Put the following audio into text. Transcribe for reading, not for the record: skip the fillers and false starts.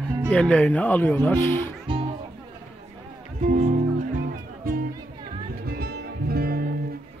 Yerlerini alıyorlar.